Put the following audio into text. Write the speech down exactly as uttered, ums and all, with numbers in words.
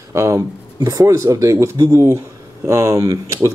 Um, before this update with Google, um, with